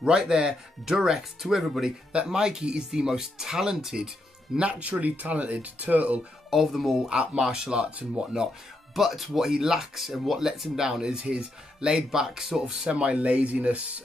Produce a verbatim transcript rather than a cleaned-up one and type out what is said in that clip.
Right there, direct to everybody, that Mikey is the most talented, naturally talented turtle of them all at martial arts and whatnot. But what he lacks and what lets him down is his laid-back sort of semi-laziness.